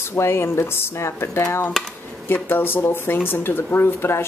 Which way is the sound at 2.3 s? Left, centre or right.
Left.